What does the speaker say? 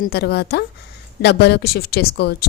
తర్వాత డబ్బాలోకి షిఫ్ట్ చేసుకోవచ్చు.